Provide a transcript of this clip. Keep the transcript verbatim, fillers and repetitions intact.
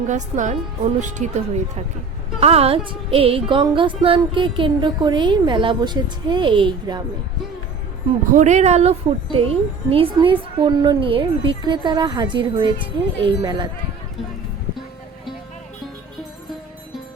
গঙ্গা স্নান অনুষ্ঠিত হয়ে থাকে। আজ এই গঙ্গা স্নানকে কেন্দ্র করেই মেলা বসেছে এই গ্রামে। ভোরের আলো ফুটতেই নিজ নিজ পণ্য নিয়ে বিক্রেতারা হাজির হয়েছে এই মেলাতে।